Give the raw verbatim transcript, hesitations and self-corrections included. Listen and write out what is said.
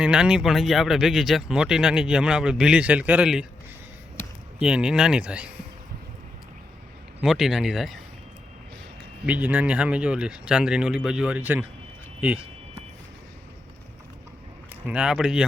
નાની પણ હજી આપણે ભેગી છે. મોટી નાની જે હમણાં આપણે ભીલી સેલ કરેલી, એની નાની થાય, મોટી નાની થાય. બીજી નાની સામે જો ઓલી ચાંદરીની ઓલી બાજુવાળી છે ને એ. ને આપણે જે.